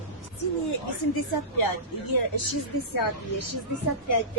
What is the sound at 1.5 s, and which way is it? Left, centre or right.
Speech, left.